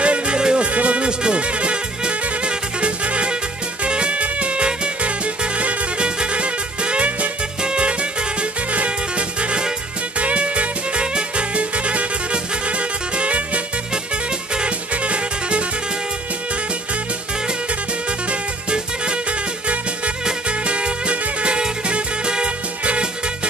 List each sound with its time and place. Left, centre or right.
0.0 s music: right
0.4 s music: centre
0.7 s music: right
14.5 s music: right
18.3 s music: right
20.4 s music: right